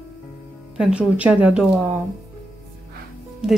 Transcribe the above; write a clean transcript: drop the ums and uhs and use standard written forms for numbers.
Pentru cea de-a doua.